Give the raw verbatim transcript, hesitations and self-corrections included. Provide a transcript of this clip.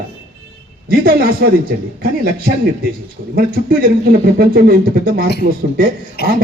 జీవితాన్ని ఆస్వాదించండి, కానీ లక్ష్యాన్ని నిర్దేశించుకోండి. మన చుట్టూ జరుగుతున్న ప్రపంచంలో ఇంత పెద్ద మార్పులు వస్తుంటే ఆ.